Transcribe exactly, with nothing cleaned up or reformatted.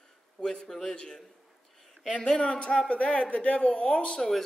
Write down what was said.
with religion. And then on top of that, the devil also is